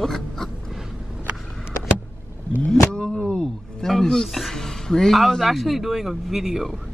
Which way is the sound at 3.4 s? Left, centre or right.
Centre.